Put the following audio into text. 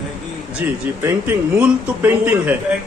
जी जी, painting, मूल तो painting है।